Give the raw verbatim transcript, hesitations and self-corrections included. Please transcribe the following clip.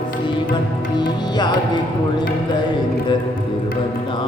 சிவன் தீயாகி குளிர்ந்த இந்த திருவண்ணா.